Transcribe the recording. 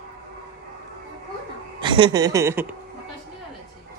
मग कसली घालायची?